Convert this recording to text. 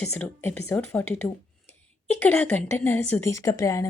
Episode 42. ఇక్కడ గంటన్నర సుదీర్ఘ ప్రయాణం.